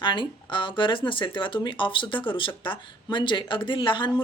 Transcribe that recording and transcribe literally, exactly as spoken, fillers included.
आणि गरज नसेल तेव्हा तुम्ही ऑफसुद्धा करू शकता. म्हणजे अगदी लहान मुलं.